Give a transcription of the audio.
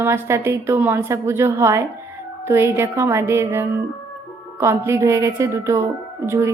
মাসটাতেই তো মনসা পুজো হয়। তো এই দেখো আমাদের কমপ্লিট হয়ে গেছে দুটো ঝুড়ি।